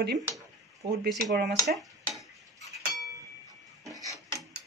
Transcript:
দিম, বহুত বেছি গৰম আছে।